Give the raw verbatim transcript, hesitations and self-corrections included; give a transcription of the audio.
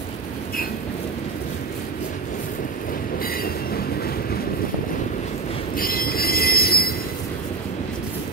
(no speech)